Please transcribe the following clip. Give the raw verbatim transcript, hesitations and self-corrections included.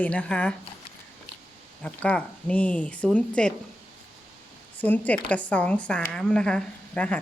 นะคะ แล้วก็นี่ศูนย์เจ็ด ศูนย์เจ็ดกับสองสามนะคะ รหัส